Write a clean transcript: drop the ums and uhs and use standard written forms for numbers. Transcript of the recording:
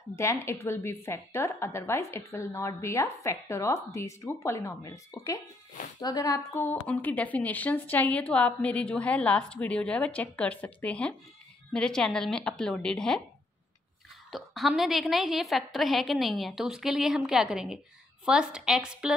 Then it will be factor, otherwise it will not be a factor of these two polynomials. Okay, तो अगर आपको उनकी definitions चाहिए तो आप मेरी जो है लास्ट वीडियो जो है वह चेक कर सकते हैं, मेरे चैनल में अपलोडेड है। तो हमने देखना है ये फैक्टर है कि नहीं है, तो उसके लिए हम क्या करेंगे, फर्स्ट x